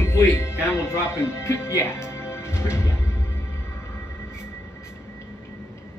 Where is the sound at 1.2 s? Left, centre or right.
Left.